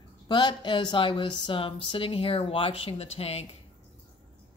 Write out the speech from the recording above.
But as I was sitting here watching the tank,